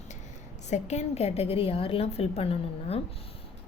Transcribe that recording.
second category யாரெல்லாம் fill பண்ணணும்னா,